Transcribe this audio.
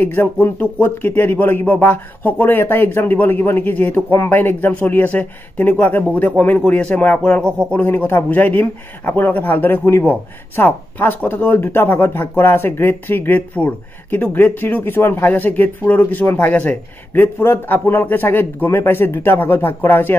Exam কোনটো ক'ত কেতিয়া দিব লাগিব বা সকলোৱে এটাই এক্সাম দিব লাগিব নেকি, যিহেতু কম্বাইন এক্সাম চলি আছে, তেনেকুৱাকৈ বহুতে কমেণ্ট কৰি আছে। মই আপোনালোকক সকলোখিনি কথা বুজাই দিম, আপোনালোকে ভালদৰে শুনিব। চাওক, ফাৰ্ষ্ট কথাটো হ'ল দুটা ভাগত ভাগ কৰা আছে, গ্ৰেড 3, গ্ৰেড 4। কিন্তু গ্ৰেড 3ৰো কিছুমান ভাগ আছে, গ্ৰেড 4ৰো কিছুমান ভাগ আছে। গ্ৰেড 4ত আপোনালোকে চাগে গমেই পাইছে, দুটা ভাগত ভাগ কৰা হৈছে।